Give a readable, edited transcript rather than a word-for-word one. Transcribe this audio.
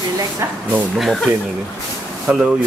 Relax, ah. No, no more pain already. Hello, you.